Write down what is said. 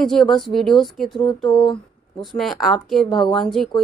लीजिए बस वीडियोस के थ्रू, तो उसमें आपके भगवान जी कोई।